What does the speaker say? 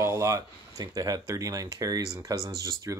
A lot. I think they had 39 carries, and Cousins just threw the